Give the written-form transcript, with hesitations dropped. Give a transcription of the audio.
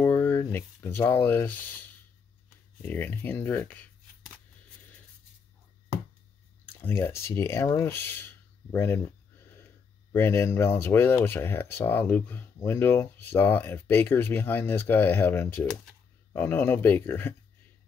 Nick Gonzalez, Adrian Hendrick. We got CJ Ambrose, Brandon Valenzuela, which I saw, Luke Wendell, saw. If Baker's behind this guy, I have him too. Oh, no, no Baker.